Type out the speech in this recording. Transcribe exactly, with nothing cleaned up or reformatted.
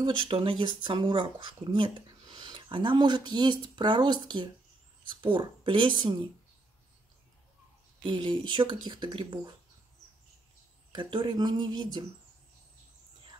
Вывод, что она ест саму ракушку. Нет. Она может есть проростки спор плесени или еще каких-то грибов, которые мы не видим.